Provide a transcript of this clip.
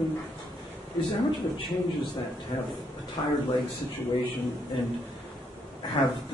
Is how much of a change is that to have a tired leg situation and have